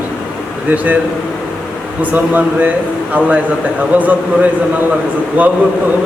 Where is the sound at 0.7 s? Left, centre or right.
Centre.